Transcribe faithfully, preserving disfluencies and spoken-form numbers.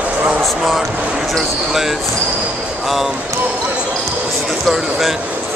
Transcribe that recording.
Earl Smart, New Jersey Players. Um, this is the third event.